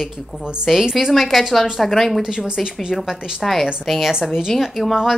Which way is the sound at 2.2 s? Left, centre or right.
Centre.